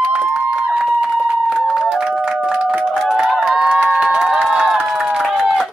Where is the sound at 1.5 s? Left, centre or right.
Centre.